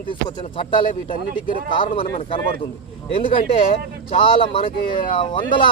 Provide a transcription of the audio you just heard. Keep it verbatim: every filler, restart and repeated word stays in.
తీసుకొచ్చిన చట్టాలే వీటన్నిటికీ కారణమని మనకు కనబడుతుంది. ఎందుకంటే చాలా మనకి వందల.